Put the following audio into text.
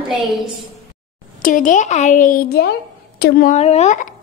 Please. Today a reader, tomorrow.